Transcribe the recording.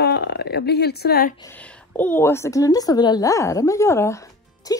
Jag blir helt sådär, åh, jag skulle nästan vilja lära mig göra.